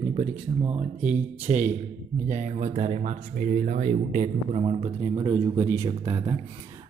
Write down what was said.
પરીક્ષામાં એ ઈચ્છે, જ્યાં વધારે માર્ક્સ મેળવેલા હોય એવું ટેટનું પ્રમાણપત્ર એમાં રજૂ કરી શકતા હતા.